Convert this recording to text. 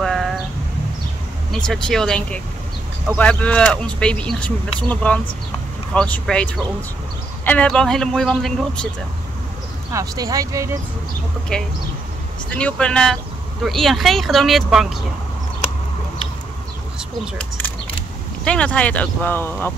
Niet zo chill, denk ik. Ook al hebben we onze baby ingesmeerd met zonnebrand. Het is gewoon super heet voor ons. En we hebben al een hele mooie wandeling erop zitten. Nou, stay hydrated. Hoppakee. We zitten nu op een door ING gedoneerd bankje. Gesponsord. Ik denk dat hij het ook wel